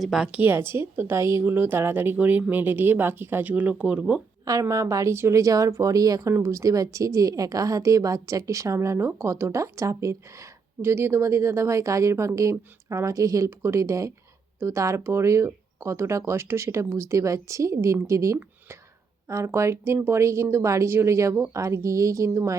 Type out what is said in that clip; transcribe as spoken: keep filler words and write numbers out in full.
বাকি আছে, তো তাই এগুলো তাড়াতাড়ি করে মেলে দিয়ে বাকি কাজগুলো করব। আর মা বাড়ি চলে যাওয়ার পরেই এখন বুঝতে পারছি যে একা হাতে বাচ্চাকে সামলানো কতটা চাপের। যদিও তোমাদের দাদাভাই কাজের ফাঁকে আমাকে হেল্প করে দেয়, তো তারপরেও কতটা কষ্ট সেটা বুঝতে পারছি দিনকে দিন। আর কয়েকদিন পরেই কিন্তু বাড়ি চলে যাব, আর গিয়েই কিন্তু মা।